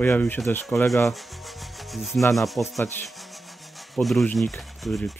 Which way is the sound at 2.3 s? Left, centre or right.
Centre.